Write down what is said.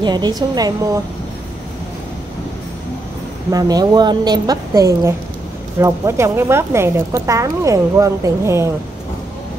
Giờ đi xuống đây mua. Mà mẹ quên đem bóp tiền rồi. Lục ở trong cái bóp này được có 8.000 won tiền hàng.